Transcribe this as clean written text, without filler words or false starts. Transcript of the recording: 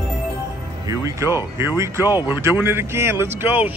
Here we go. Here we go. We're doing it again. Let's go.